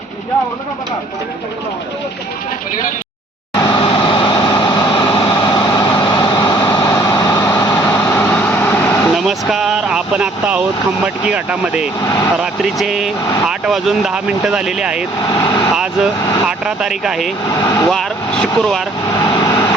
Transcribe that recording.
नमस्कार, आपण आत्ता आहोत खंबाटकी घाटामध्ये. रात्रीचे 8 वाजून 10 मिनटं झालेले आहेत. आज 18 तारीख आहे, वार शुक्रवार.